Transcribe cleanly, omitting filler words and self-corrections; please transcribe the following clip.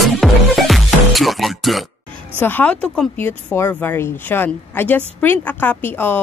Like that. So how to compute for variation? I just print a copy of